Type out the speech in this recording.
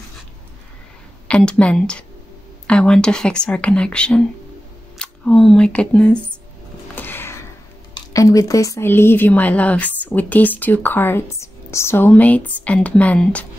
And mend. I want to fix our connection. Oh my goodness. And with this, I leave you, my loves, with these two cards, Soulmates and Mend.